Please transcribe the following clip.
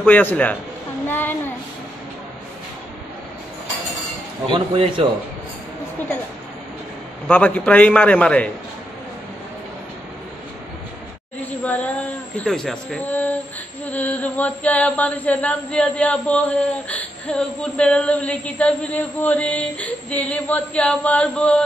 কই আছিলা? আমরা ওখানে কই আইছো? হসপিটাল। বাবা কি প্রায় মারে মারে? কিতা হইছে আজকে? শুধু শুধু মদ খায়, মানুষের নাম দিয়া দিয়া বহে, কোন বেড়ালো বলে কিতা ফিরে করি, ডেলি মদ খেয়ে মারবো।